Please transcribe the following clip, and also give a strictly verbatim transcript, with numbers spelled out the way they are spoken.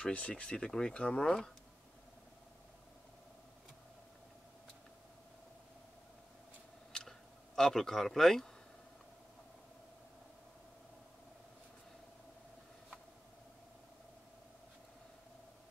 three sixty degree camera, Apple CarPlay.